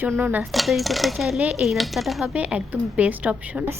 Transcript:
জন্য নাস্তা তৈরি করতে চাইলে এই নাস্তাটা হবে একদম বেস্ট অপশন।